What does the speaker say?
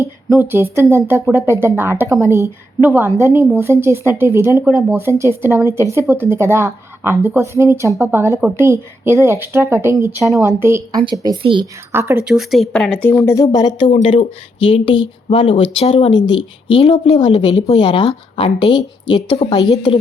నువ్వు చేస్తుందంతా కూడా పెద్ద నాటకమని, నువ్వు అందరినీ మోసం చేసినట్టే వీళ్ళని కూడా మోసం చేస్తున్నావని తెలిసిపోతుంది కదా, అందుకోసమే నీ చంప పగల కొట్టి ఏదో ఎక్స్ట్రా కటింగ్ ఇచ్చాను అంతే అని చెప్పేసి అక్కడ చూస్తే ప్రణతి ఉండదు, భరత్ ఉండరు. ఏంటి వాళ్ళు వచ్చారు అనింది. ఈ లోపలే వాళ్ళు వెళ్ళిపోయారా అంటే ఎత్తుకు పై ఎత్తులు.